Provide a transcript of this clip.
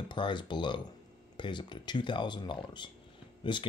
The prize below pays up to $2,000. This